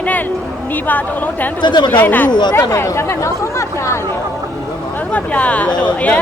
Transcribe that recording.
နဲ့နီပါအကုန်လုံးဒန်း ကြက်ကြက်မခံဘူးကတက်နိုင် ဒါပေမဲ့နောက်ဆုံးမှဖျားရတယ်နောက်ဆုံးမှဖျားအဲ့လိုအရင်။